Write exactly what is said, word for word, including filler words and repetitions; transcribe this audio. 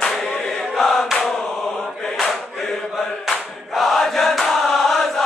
का नोक अकबर का जनाजा।